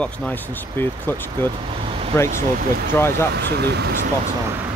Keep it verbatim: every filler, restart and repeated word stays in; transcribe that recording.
Box nice and smooth, clutch good, brakes all good, drives absolutely spot on.